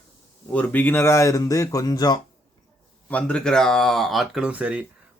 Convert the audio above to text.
ஒரு பிகினராக இருந்து கொஞ்சம் வந்திருக்கிற ஆட்களும் சரி.